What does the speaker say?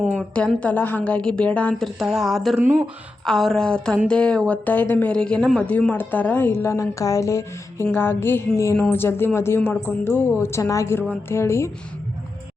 10th ಅಲ್ಲ, ಹಾಗಾಗಿ ಬೇಡ ಅಂತಿರ್ತಾಳೆ. ಆದ್ರೂ ಅವರ ತಂದೆ ಒತ್ತಾಯದ ಮೇರೆಗೆನ ಮದ್ವೆ ಮಾಡ್ತಾರೆ. ಇಲ್ಲ, ನಂಗೆ ಕಾಯಿಲೆ ಹೀಗಾಗಿ ನೀನು ಜಲ್ದಿ ಮದ್ವೆ ಮಾಡ್ಕೊಂಡು ಚೆನ್ನಾಗಿರು ಅಂಥೇಳಿ.